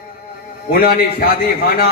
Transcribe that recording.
انہاں نی شادی خانہ۔